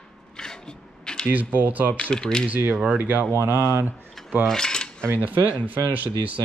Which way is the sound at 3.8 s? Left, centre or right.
Right.